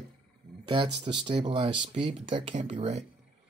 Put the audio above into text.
That's the stabilized speed, but that can't be right.